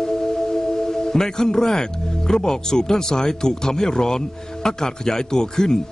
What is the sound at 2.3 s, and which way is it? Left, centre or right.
Speech, left.